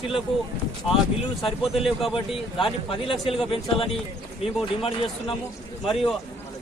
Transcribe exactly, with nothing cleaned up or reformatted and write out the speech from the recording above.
లక్షలకు ఆ బిల్లులు సరిపోతలేవు కాబట్టి దాన్ని పది లక్షలుగా పెంచాలని మేము డిమాండ్ చేస్తున్నాము. మరియు.